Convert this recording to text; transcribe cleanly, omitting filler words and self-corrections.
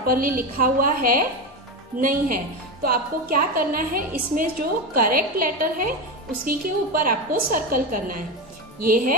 Properly लिखा हुआ है नहीं है। तो आपको क्या करना है, इसमें जो करेक्ट लेटर है उसी के ऊपर आपको सर्कल करना है। ये है।